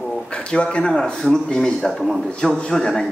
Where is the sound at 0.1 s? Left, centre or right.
Centre.